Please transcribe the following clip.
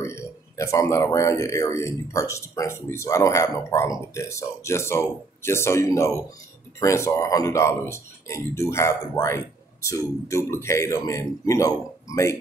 If I'm not around your area and you purchase the prints from me. So I don't have no problem with that. So just so you know, the prints are $100 and you do have the right to duplicate them and, you know, make